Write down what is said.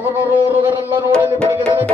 ರೋಗರೆಲ್ಲ ನೋಡಲಿ.